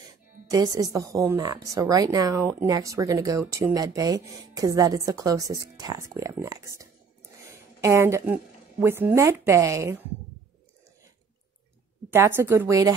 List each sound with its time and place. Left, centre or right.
0.5 s a woman's voice: centre
12.1 s a woman's voice: centre